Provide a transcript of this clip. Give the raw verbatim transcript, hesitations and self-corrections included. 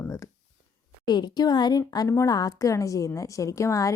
ശരിക്കും ആര്യൻ അനുമോളാക്കുകയാണ് ചെയ്യുന്നത്. ശരിക്കും ആര്യൻ.